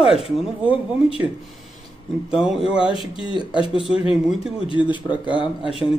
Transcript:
Acho, eu não vou mentir. Então eu acho que as pessoas vêm muito iludidas para cá, achando.